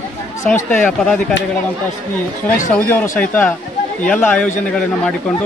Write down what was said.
ಸಂಸ್ಥೆಯ ಪದಾಧಿಕಾರಿಗಳಾದಂಥ ಶ್ರೀ ಸುರೇಶ್ ಸೌದಿಯವರು ಸಹಿತ ಈ ಎಲ್ಲ ಆಯೋಜನೆಗಳನ್ನು ಮಾಡಿಕೊಂಡು.